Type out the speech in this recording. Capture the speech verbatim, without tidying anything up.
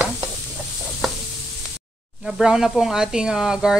Na-brown na po ang ating uh, garlic.